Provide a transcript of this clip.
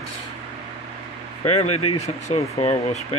Fairly decent so far. We'll spin.